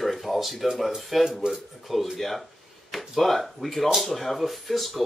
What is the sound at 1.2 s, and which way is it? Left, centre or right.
Speech, centre.